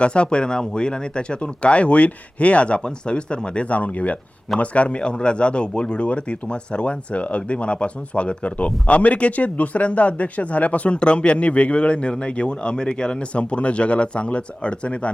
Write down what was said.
कसा परिणाम होईल आणि त्याच्यातून काय होईल हे आज आपण सविस्तरमध्ये जाणून घेऊयात. नमस्कार, मी अरुणराज जाधव, बोल भिडूवरती तुम्हा सर्वांचं अगदी मनापासून स्वागत करतो. अमेरिकेचे दुसऱ्यांदा अध्यक्ष झाल्यापासून ट्रम्प यांनी वेगवेगळे निर्णय घेऊन अमेरिकेला आणि संपूर्ण जगाला चांगलंच अडचणीत.